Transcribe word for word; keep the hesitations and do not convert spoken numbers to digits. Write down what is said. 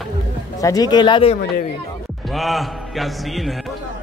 सजी केला दे मुझे भी। वाह क्या सीन है।